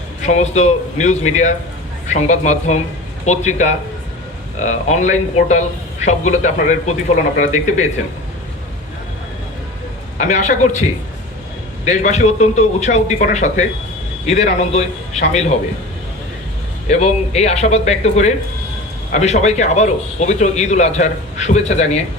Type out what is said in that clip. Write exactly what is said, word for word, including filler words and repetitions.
সমস্ত news media, সংবাদ মাধ্যম, পত্রিকা, অনলাইন পোর্টাল সবগুলোতে আপনারা এর প্রতিফলন আপনারা দেখতে পেয়েছেন। আমি আশা করছি দেশবাসী অত্যন্ত উৎসাহ উদ্দীপনার সাথে ঈদের আনন্দে সামিল হবে এবং এই আশাবাদ ব্যক্ত করে আমি সবাইকে আবারও পবিত্র ঈদ উল আজহার শুভেচ্ছা জানিয়ে।